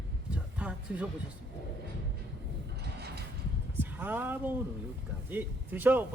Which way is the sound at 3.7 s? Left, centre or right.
Centre.